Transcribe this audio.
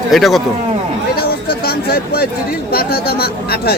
এটা কত? এটা হচ্ছে দাম চাই 35, বাটা দাম 28।